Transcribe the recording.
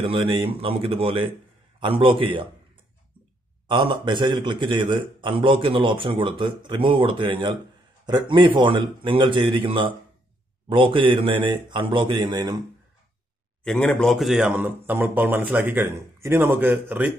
ചെയ്തിരുന്നതിനെയും നമുക്കിതുപോലെ അൺബ്ലോക്ക് ചെയ്യാം. ആ മെസ്സേജിൽ ക്ലിക്ക് ചെയ്ത് അൺബ്ലോക്ക് എന്നുള്ള ഓപ്ഷൻ കൊടുത്ത് റിമൂവ് കൊടുത്തു കഴിഞ്ഞാൽ റെഡ്മി ഫോണിൽ നിങ്ങൾ ചെയ്തിരിക്കുന്ന ബ്ലോക്ക് ചെയ്യുന്നതിനെ അൺബ്ലോക്ക് ചെയ്യുന്നതിനും എങ്ങനെ ബ്ലോക്ക് ചെയ്യാമെന്നും നമ്മളിപ്പോൾ മനസ്സിലാക്കി കഴിഞ്ഞു. ഇനി നമുക്ക്